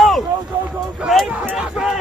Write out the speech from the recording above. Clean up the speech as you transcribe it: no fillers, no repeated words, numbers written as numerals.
Go, go, go, go! Break, break, break!